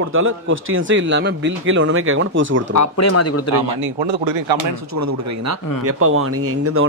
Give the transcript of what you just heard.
கொடுத்தாலும் கொஸ்டின்ஸே இல்லாம பில் கீழ ஒண்ணுமே கேட்க மாட்டோம், புதுசு கொடுத்துருவோம். அப்படியே மாத்தி கொடுத்துருவீங்க. ஆமா, நீங்க கொண்டு வந்து கொடுக்குறீங்க, கம்ப்ளைண்ட் சுவிட்ச் கொண்டு வந்து கொடுக்குறீங்கன்னா எப்ப வாங்குனீங்க, எங்க இருந்து.